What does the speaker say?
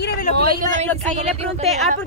Mire, lo que ayer le pregunté, ah,